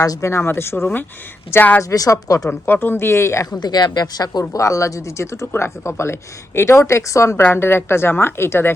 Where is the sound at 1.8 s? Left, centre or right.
Left.